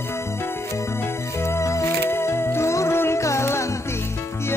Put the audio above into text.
Turun kalanting.